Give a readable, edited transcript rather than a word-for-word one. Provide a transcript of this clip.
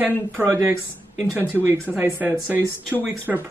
10 projects in 20 weeks, as I said. So it's 2 weeks per